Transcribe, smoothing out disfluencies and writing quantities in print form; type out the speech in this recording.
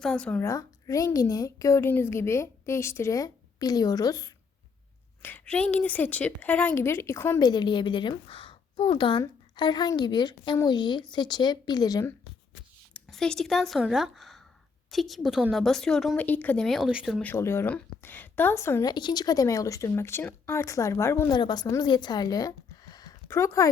Sonra rengini gördüğünüz gibi değiştirebiliyoruz. Rengini seçip herhangi bir ikon belirleyebilirim. Buradan herhangi bir emoji seçebilirim. Seçtikten sonra tik butonuna basıyorum ve ilk kademeyi oluşturmuş oluyorum. Daha sonra ikinci kademeyi oluşturmak için artılar var. Bunlara basmamız yeterli.